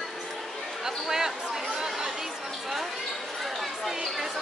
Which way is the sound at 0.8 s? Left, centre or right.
Centre.